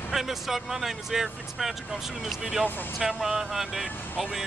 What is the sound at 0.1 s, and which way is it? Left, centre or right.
Speech, centre.